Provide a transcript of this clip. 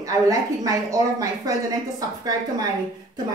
I would like all of my friends and them to subscribe to my